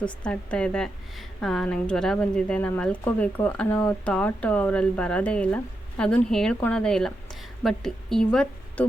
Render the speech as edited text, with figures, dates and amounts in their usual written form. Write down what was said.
ಸುಸ್ತಾಗ್ತಾಯಿದೆ, ನಂಗೆ ಜ್ವರ ಬಂದಿದೆ, ನಾನು ಮಲ್ಕೋಬೇಕು ಅನ್ನೋ ಥಾಟ್ ಅವರಲ್ಲಿ ಬರೋದೇ ಇಲ್ಲ, ಅದನ್ನು ಹೇಳ್ಕೊಳೋದೇ ಇಲ್ಲ. ಬಟ್ ಇವತ್ತು.